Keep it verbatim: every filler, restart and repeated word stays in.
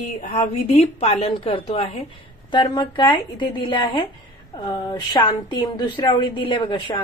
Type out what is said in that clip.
हा विधी पालन करतो आहे. तर मग काय इथे दिलं आहे? शांतीम, दुसऱ्या ओळीत दिले बघा.